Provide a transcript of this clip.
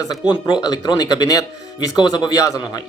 Закон про електронний кабінет військовозобов'язаного.